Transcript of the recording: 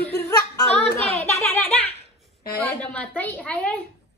Birac aa lagu dhahaa. Okay, dhac dhac dhac dhac. Waa dhamaatay, haye.